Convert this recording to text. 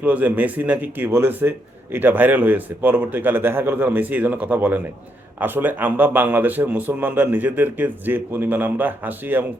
যে মেসি নাকি কি বলেছে, এটা ভাইরাল হয়েছে। পরবর্তীকালে দেখা গেল যে মেসি এই জন্য কথা বলে নাই। আসলে আমরা বাংলাদেশের মুসলমানরা নিজেদেরকে যে পরিমাণ আমরা হাসি এবং